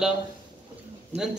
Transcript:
ننتقل.